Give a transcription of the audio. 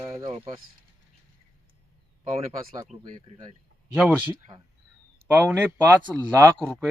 जवळपास 4.75 लाख रुपये एकरी राहिले. ह्या वर्षी? हा. 4.75 लाख रुपये.